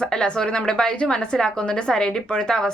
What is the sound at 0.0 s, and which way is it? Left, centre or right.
A woman's voice, left.